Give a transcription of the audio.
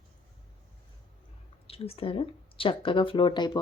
చూస్తారా, చక్కగా ఫ్లోట్ అయిపోతుంది.